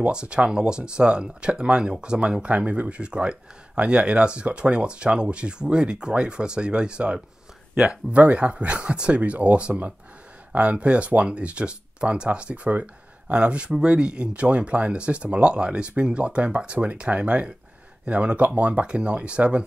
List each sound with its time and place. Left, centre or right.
0.0 s speech: centre